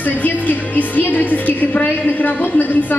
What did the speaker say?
Детских исследовательских и проектных работ.